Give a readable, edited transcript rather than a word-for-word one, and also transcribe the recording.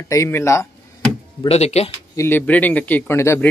Time ಇಲ್ಲ ಬಿಡೋದಕ್ಕೆ. ಇಲ್ಲಿ breeding ಅಕ್ಕಿ ಇಟ್ಕೊಂಡಿದ್ದೆ.